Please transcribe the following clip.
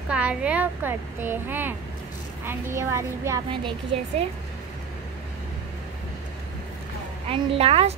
कार्य करते हैं। एंड ये वाली भी आपने देखी जैसे। And last.